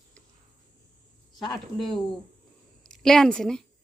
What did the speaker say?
సాటుకు లేవు. లే అన్సిని.